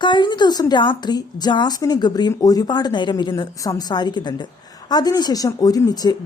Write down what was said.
കഴിഞ്ഞ ദിവസം രാത്രി ജാസ്മിനും ഗബ്രിയും ഒരുപാട് നേരം ഇരുന്ന് സംസാരിക്കുന്നുണ്ട്. അതിനുശേഷം ഒരുമിച്ച്